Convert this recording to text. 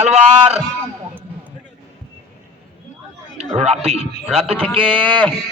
খেলোয়াড় রাব্বি, রাব্বি থেকে।